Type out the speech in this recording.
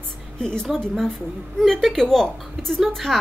he is not the man for you. Nne, take a walk. It is not hard.